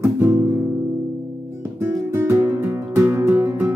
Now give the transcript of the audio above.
(no speech)